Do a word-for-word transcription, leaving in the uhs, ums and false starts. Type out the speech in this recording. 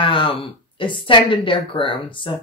Um, is standing their grounds.